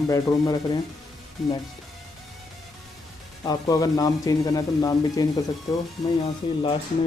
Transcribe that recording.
Bedroom में रख रहे हैं। नेक्स्ट, आपको अगर नाम चेंज करना है तो नाम भी चेंज कर सकते हो। मैं यहाँ से लास्ट में।